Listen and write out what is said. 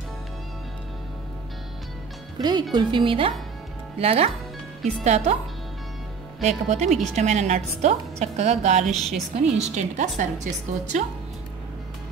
ఇప్పుడు ఈ కుల్ఫీ మీద ఇలాగా పిస్తాతో లేకపోతే మీకు ఇష్టమైన నట్స్తో చక్కగా గార్నిష్ చేసుకొని ఇన్స్టెంట్గా సర్వ్ చేసుకోవచ్చు.